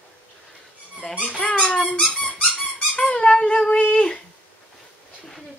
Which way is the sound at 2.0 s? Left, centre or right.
Centre.